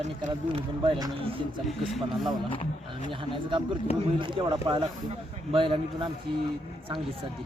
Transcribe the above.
निकालात दोन्ही पण बैलांनी त्यांचा कसपणा लावला. आम्ही हाणायचं काम करतो, पण बैल बी तेवढा पळायला लागतो. बैलांनी पण आमची चांगली साथ दिली.